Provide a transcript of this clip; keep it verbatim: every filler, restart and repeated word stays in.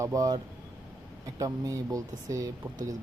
আবার একটা মেয়ে বলতেছে পর্তুগিজ।